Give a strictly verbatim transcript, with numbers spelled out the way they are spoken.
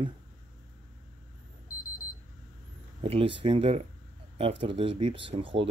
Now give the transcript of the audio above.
Release finger after this beeps and hold.